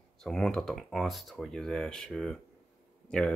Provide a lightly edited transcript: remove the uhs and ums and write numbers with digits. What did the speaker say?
Szóval mondhatom azt, hogy az első